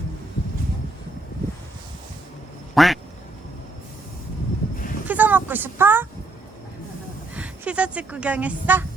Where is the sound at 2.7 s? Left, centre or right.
Centre.